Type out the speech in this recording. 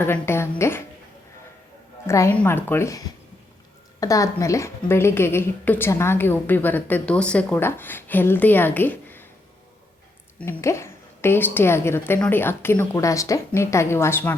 ಗಂಟೆ ಹಾಗೆ ಗ್ರೈಂಡ್ ಮಾಡ್ಕೊಳ್ಳಿ. ಅದಾದಮೇಲೆ ಬೆಳಿಗ್ಗೆಗೆ ಹಿಟ್ಟು ಚೆನ್ನಾಗಿ ಉಬ್ಬಿ ಬರುತ್ತೆ. ದೋಸೆ ಕೂಡ ಹೆಲ್ದಿಯಾಗಿ ನಿಮಗೆ ಟೇಸ್ಟಿಯಾಗಿರುತ್ತೆ. ನೋಡಿ, ಅಕ್ಕಿನೂ ಕೂಡ ಅಷ್ಟೇ ನೀಟಾಗಿ ವಾಶ್.